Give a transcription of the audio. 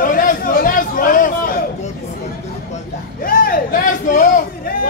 Let's go, let's go. Let's go.